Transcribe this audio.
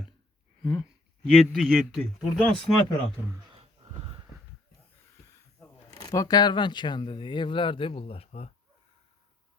Hı? 7 7. Buradan snayper atılmış. Bax Qərvənd kəndidir, evlərdir bunlar bax.